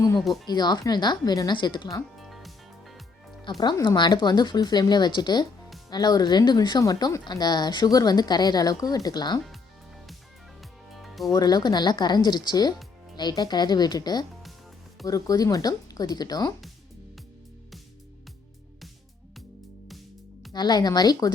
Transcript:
குங்குமப்பூ இது ஆப்ஷனல் தான், வேணும்னா சேர்த்துக்கலாம். அப்புறம் நம்ம அடுப்பை வந்து ஃபுல் ஃப்ளேம்லேயே வச்சுட்டு நல்லா ஒரு 2 நிமிஷம் மட்டும் அந்த சுகர் வந்து கரையிற அளவுக்கு விட்டுக்கலாம். இப்போ ஓரளவுக்கு நல்லா கரைஞ்சிருச்சு. லைட்டாக கிளறி விட்டுட்டு ஒரு கொதி மட்டும் கொதிக்கட்டும். நல்லா இந்த மாதிரி கொதி.